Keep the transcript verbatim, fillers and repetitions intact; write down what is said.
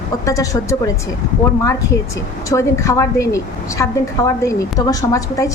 অত্যাচার সহ্য করেছে, ওর মার খেয়েছে, ছয় দিন খাবার দেয়নি, সাত দিন খাবার দেয়নি, তখন সমাজ কোথায়?